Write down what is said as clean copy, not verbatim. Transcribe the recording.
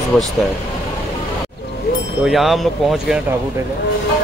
बजता है। तो यहाँ हम लोग पहुँच गए हैं ठाकुर ठेला।